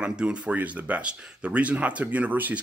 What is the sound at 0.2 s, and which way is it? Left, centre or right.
Speech, centre.